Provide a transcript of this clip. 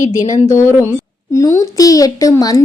தினந்தோறும் 108.